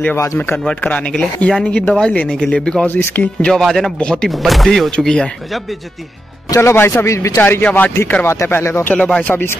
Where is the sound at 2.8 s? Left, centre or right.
Left.